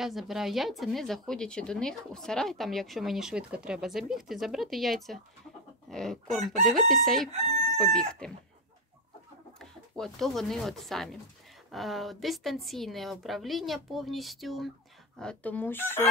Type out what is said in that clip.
Я забираю яйця, не заходячи до них у сарай, там, якщо мені швидко треба забігти, забрати яйця, корм подивитися і побігти. От, то вони от самі. Дистанційне управління повністю, тому що.